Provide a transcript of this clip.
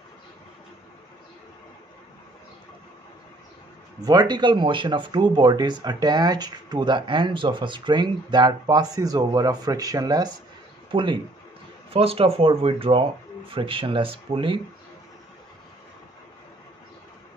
Vertical motion of two bodies attached to the ends of a string that passes over a frictionless pulley. First of all, we draw frictionless pulley.